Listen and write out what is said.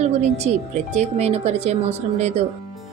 గురించి ప్రత్యేకమైన పరిచయం అవసరం లేదు.